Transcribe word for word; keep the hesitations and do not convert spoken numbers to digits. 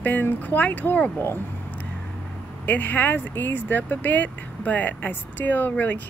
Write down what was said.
Been quite horrible. It has eased up a bit, but I still really